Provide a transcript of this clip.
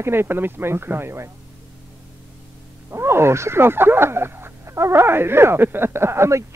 Secondary friend. Let me smell you. Wait. Oh, she smells good. All right. No, I'm like.